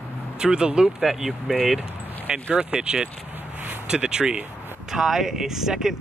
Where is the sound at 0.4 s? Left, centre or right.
Centre.